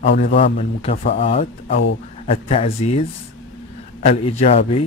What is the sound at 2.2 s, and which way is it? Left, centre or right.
Speech, centre.